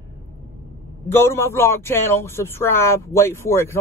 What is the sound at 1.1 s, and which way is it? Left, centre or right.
A man's voice, centre.